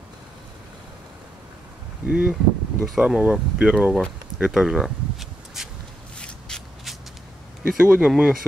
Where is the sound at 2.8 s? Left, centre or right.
Centre.